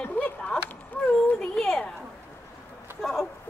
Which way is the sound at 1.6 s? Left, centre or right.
Centre.